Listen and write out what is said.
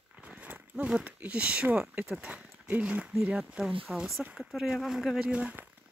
Ну вот еще этот элитный ряд таунхаусов, который я вам говорила.